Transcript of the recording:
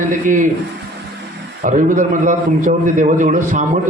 सांगितलं की रविदार म्हटला, तुमच्यावरती देवाचं एवढं सामर्थ्य.